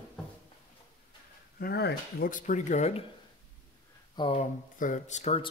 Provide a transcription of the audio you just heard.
All right, it looks pretty good. The skirts